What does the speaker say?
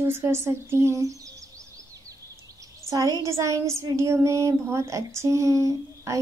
Choose कर सकती हैं। सारे डिज़ाइन इस वीडियो में बहुत अच्छे हैं।